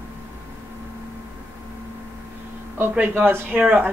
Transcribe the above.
O great goddess Hera, I